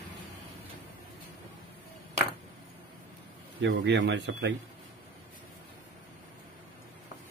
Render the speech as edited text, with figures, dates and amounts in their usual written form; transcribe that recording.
ये हो गई हमारी सप्लाई।